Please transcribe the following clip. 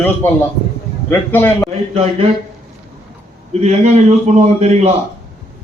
Use பண்ணலாம். Red colour life jacket இது எங்கெங்க யூஸ் பண்ணுவாங்க தெரியுங்களா?